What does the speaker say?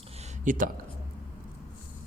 Итак.